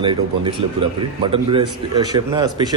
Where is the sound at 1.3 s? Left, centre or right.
Centre.